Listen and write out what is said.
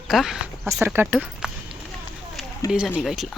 అస్తర్ కట్టు డిజైన్ ఇగో ఇట్లా.